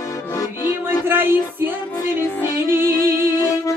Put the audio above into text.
Живи, мой край, и сердце весели.